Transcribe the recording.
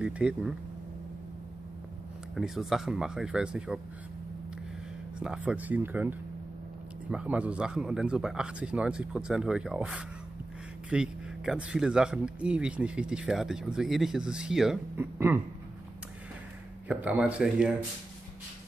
Wenn ich so Sachen mache, ich weiß nicht, ob ihr es nachvollziehen könnt. Ich mache immer so Sachen und dann so bei 80, 90% höre ich auf. Kriege ganz viele Sachen ewig nicht richtig fertig. Und so ähnlich ist es hier. Ich habe damals ja hier